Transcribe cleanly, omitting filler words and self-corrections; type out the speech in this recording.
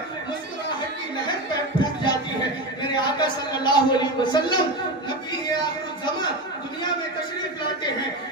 मुस्कुराहट की लहर पर फूट जाती है। मेरे आका सल्लल्लाहु अलैहि वसल्लम नबी आखिर ज़मान दुनिया में तशरीफ लाते हैं।